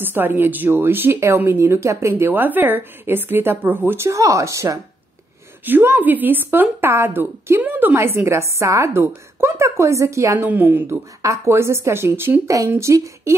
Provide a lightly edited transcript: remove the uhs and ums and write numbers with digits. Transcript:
Historinha de hoje é O Menino que Aprendeu a Ver, escrita por Ruth Rocha. João vivia espantado. Que mundo mais engraçado! Quanta coisa que há no mundo! Há coisas que a gente entende e